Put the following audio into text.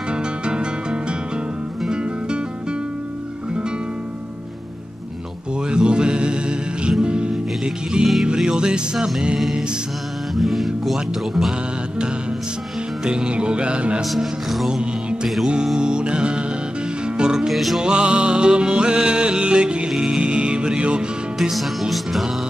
No puedo ver el equilibrio de esa mesa, cuatro patas, tengo ganas romper una, porque yo amo el equilibrio desajustado.